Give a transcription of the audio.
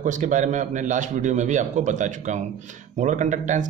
इसके बारे में अपने लास्ट वीडियो में भी आपको बता चुका हूँ। Molar conductance.